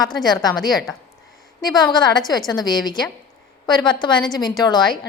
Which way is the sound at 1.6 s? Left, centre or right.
Centre.